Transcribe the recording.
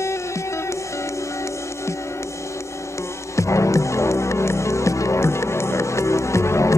(no speech)